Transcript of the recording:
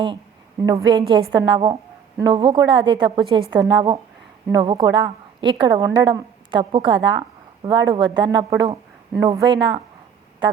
నువ్వేం చేస్తున్నావు? నువ్వు కూడా అదే తప్పు చేస్తున్నావు. నువ్వు కూడా ఇక్కడ ఉండడం తప్పు కదా? వాడు వద్దన్నప్పుడు నువ్వైనా.